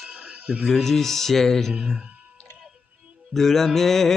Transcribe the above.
Le bleu du ciel, de la mer.